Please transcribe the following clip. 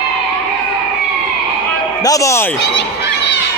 Dawaj!